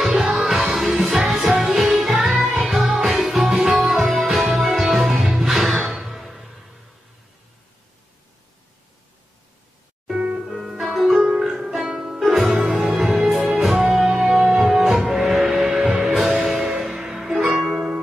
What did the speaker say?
传承一代功夫梦。